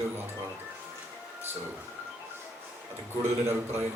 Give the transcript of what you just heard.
മാത്രമാണ്. സോ അതിൽ കൂടുതലൊരു അഭിപ്രായം.